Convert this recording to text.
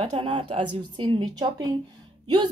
Butternut, as you've seen me chopping. Use.